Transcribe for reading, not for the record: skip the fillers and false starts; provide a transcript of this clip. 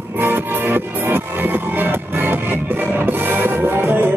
(no speech)